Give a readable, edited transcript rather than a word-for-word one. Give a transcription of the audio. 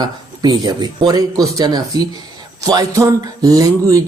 পেয়ে যাবে। পরে কোশ্চেনে আসি, পাইথন ল্যাঙ্গুয়েজ।